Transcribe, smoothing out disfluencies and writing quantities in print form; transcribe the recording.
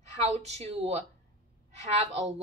How to have a